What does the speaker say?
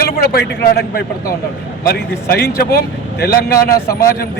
కూడా బయటికి రావడానికి భయపడతా ఉన్నారు. మరి ఇది సహించబోం. తెలంగాణ సమాజం.